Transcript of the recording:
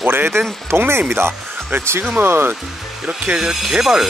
오래된 동네입니다. 지금은 이렇게 개발을